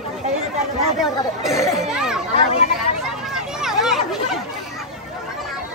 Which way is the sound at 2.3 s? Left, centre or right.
Left.